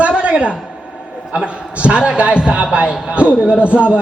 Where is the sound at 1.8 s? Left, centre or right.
Right.